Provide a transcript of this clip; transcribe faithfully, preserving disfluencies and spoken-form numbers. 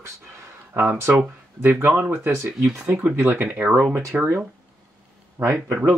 Um, so they've gone with this, you'd think would be like an aero material, right? But really